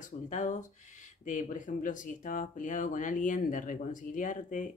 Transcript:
Resultados de, por ejemplo, si estabas peleado con alguien, de reconciliarte.